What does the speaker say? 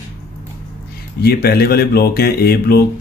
ये पहले वाले ब्लॉक हैं, ए ब्लॉक।